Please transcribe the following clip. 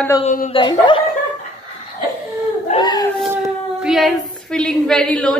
Priya is feeling very low.